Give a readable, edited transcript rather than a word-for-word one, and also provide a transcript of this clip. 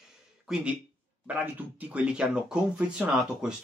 Quindi bravi tutti quelli che hanno confezionato questo.